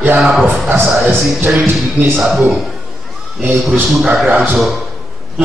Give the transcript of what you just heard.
Yɛ anaborɔfo kasa yɛsi charity begins at home. Yɛkɔ sukuu kakra nso.